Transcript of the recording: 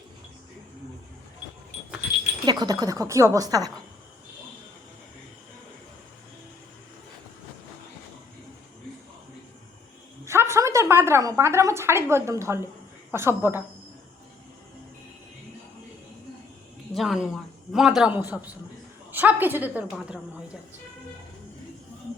দেখো দেখো দেখো কি অবস্থা দেখো। সব সময় তোর বাঁদরামো বাঁদরামো ছাড়ি দেবো একদম ধরলে অসভ্যটা জানোয়ার, বাঁদরামো সবসময়, সব কিছুতে তোর বাঁদরামো হয়ে যাচ্ছে।